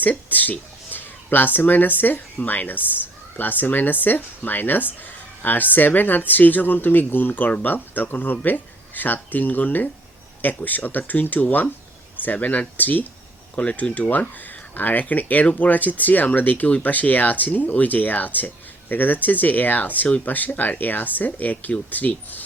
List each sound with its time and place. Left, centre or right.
0.0 s speech: left
13.6 s speech: left